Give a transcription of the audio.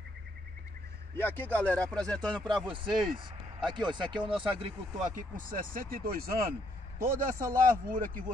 E aqui, galera, apresentando para vocês, aqui, ó, esse aqui é o nosso agricultor aqui com 62 anos. Toda essa lavoura que